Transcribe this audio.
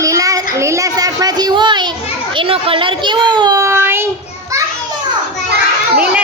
લીલા લીલા શાકભાજી હોય એનો કલર કેવો હોય? લીલા.